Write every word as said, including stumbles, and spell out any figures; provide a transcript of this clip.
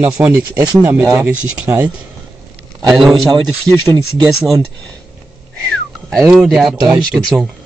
Davor nichts essen, damit Ja. er richtig knallt. Also ich habe heute vier Stunden nichts gegessen und also der hat Ich hab drei Stunden. ordentlich gezogen.